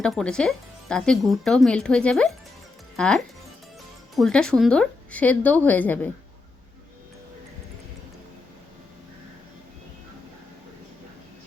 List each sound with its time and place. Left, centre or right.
0.0 s speech: centre